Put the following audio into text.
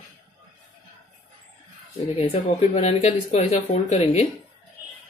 ये देखिए ऐसा पॉकेट बनाने के बाद इसको ऐसा फोल्ड करेंगे।